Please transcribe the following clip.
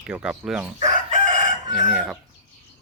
เกี่ยวกับเรื่อง ไอ้นี่ครับ